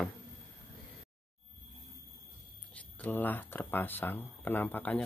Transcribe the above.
Setelah terpasang, penampakannya